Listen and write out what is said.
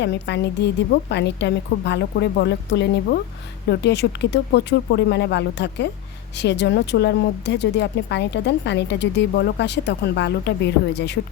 আমি পানি দিয়ে দিব। পানিটা আমি খুব ভালো করে বলক তুলে নিব। লটিয়া শুটকিতেও প্রচুর পরিমাণে বালু থাকে, সেজন্য চুলার মধ্যে যদি আপনি পানিটা দেন, পানিটা যদি বলক আসে তখন বালুটা বের হয়ে যায়। শুটকি।